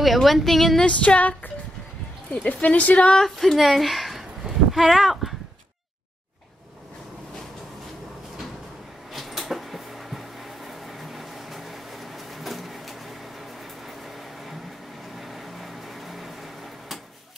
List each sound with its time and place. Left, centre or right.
0.0 s a woman's voice: centre
0.8 s a woman's voice: left
2.4 s a woman's voice: left
3.3 s a sound: centre
4.9 s speech: centre
9.1 s a sound: centre
15.1 s microwave oven: centre